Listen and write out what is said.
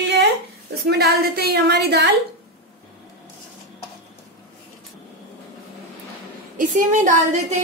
है, उसमें डाल देते हैं हमारी दाल। इसी में डाल देते